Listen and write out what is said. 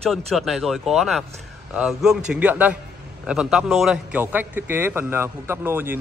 Trơn trượt này, rồi có là gương chỉnh điện đây. Đấy, phần táp lô đây, kiểu cách thiết kế phần khung táp lô nhìn.